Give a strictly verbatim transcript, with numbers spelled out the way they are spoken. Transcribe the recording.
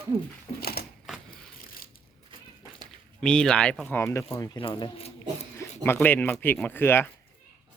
มีหลายผักหอมเด้อพ่อแม่พี่น้องเด้อ มักเล่นมักพริกมักเขือ